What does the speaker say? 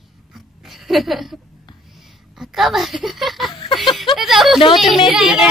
Akak Dah automatic.